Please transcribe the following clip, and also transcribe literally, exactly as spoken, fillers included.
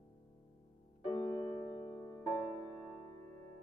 (no speech)